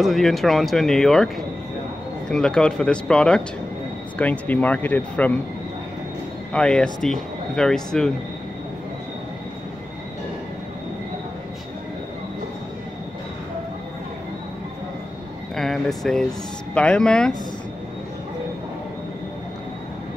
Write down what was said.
Those of you in Toronto and New York can look out for this product. It's going to be marketed from IASD very soon. And this is biomass.